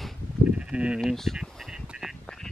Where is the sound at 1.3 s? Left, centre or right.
Centre.